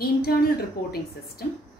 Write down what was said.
Internal reporting system.